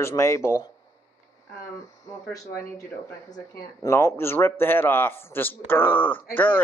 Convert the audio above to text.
Here's Mabel. Well, first of all, I need you to open it because I can't. Nope, just rip the head off. Just grr, grr.